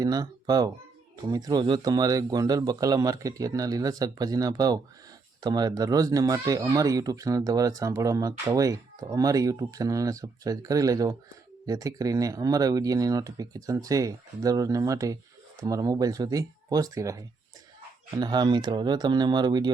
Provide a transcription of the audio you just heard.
ના ભાવ. તો મિત્રો, જો તમારે ગોંડલ બકાલા માર્કેટ યાર્ડના લીલા શાકભાજીના ભાવ તમારે દરરોજને માટે અમારી યુટ્યુબ ચેનલ દ્વારા સાંભળવા માંગતા હોય તો અમારી યુટ્યુબ ચેનલને સબસ્ક્રાઈબ કરી લેજો, જેથી કરીને અમારા વિડીયોની નોટિફિકેશન છે દરરોજને માટે તમારા મોબાઈલ સુધી પહોંચતી રહે. અને હા મિત્રો, જો તમને અમારો વીડિયો